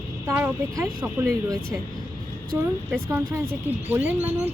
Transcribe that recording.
তার অপেক্ষায় সকলেই রয়েছে। চলুন, প্রেস কনফারেন্সে কি বললেন ম্যানুয়েল।